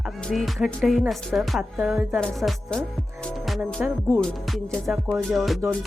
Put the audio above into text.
अगदी घट्टही नसतं, पातळ जरासं असतं. त्यानंतर गूळ, चिंचेचा कोळ जेवढ 2.